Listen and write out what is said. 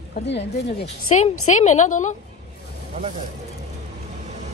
Same same है ना दोनों? अलग है।